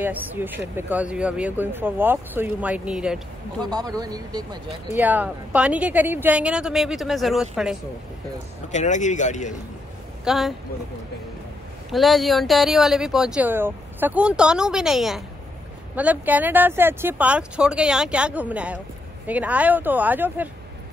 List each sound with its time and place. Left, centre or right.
0.0 s speech: centre
8.7 s speech: left
10.2 s speech: centre
11.9 s speech: centre